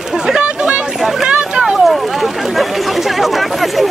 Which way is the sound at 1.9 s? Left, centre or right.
Centre.